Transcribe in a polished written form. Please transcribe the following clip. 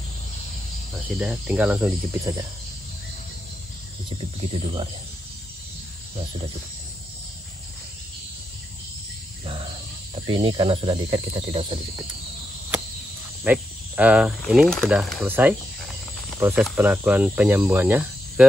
Nah, sudah, tinggal langsung dijepit saja. Dijepit begitu dulu aja. Nah, sudah cukup. Nah, tapi ini karena sudah diikat, kita tidak usah dijepit. Baik, ini sudah selesai proses penlakuan penyambungannya.